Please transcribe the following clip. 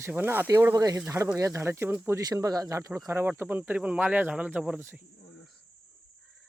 पण ना आता एवढं बघा, हे झाड बघा, या झाडाची पण पोझिशन बघा. झाड थोडं खराब वाटतं, पण तरी पण माल या झाडाला जबरदस्त आहे.